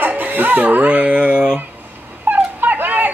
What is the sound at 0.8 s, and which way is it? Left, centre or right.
Speech, right.